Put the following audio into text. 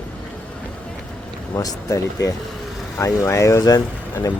મસ્ત રીતે આનું આયોજન અને.